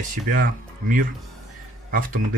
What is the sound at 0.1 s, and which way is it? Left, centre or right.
Speech, right.